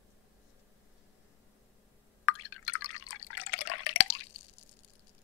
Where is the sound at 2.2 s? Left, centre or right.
Left.